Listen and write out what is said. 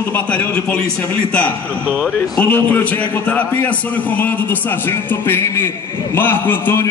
Do Batalhão de Polícia Militar. Instrutores. O Núcleo de Equoterapia sob o comando do Sargento PM Marco Antônio.